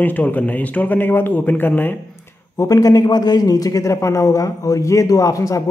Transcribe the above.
Install करना है। Install करने के बाद ओपन करना है। ओपन करने के बाद गाइस नीचे की तरफ आना होगा और ये दो ऑप्शंस आपको।